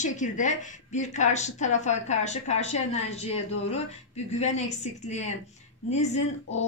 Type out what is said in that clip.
Şekilde bir karşı tarafa karşı, karşı enerjiye doğru bir güven eksikliğinizin.